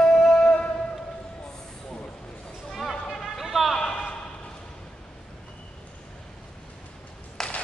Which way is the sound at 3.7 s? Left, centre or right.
Centre.